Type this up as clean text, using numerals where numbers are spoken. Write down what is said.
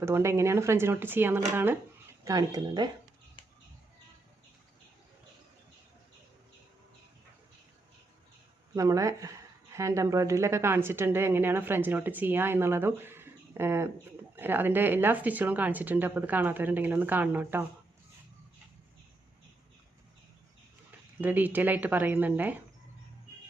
അതുകൊണ്ട് എങ്ങനെയാണ് French not ചെയ്യാന്നുള്ളതാണ് കാണിക്കുന്നത്. നമ്മളെ ഹാൻഡ് എംബ്രോയ്ഡറിയിലൊക്കെ കാണിച്ചിട്ടുണ്ട് എങ്ങനെയാണ് ഫ്രഞ്ച് not ചെയ്യുക എന്നുള്ളതും അതിന്റെ എല്ലാ സ്റ്റിച്ചുകളും കാണിച്ചിട്ടുണ്ട്. അപ്പോൾ ഇത് കാണാത്തവരുണ്ടെങ്കിൽ ഒന്ന് കാണണം കേട്ടോ. ഇത് ഡീറ്റെയിൽ ആയിട്ട് പറയുന്നുണ്ടേ.